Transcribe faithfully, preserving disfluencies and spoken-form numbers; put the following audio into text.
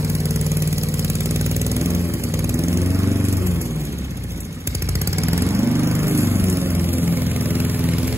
(no speech)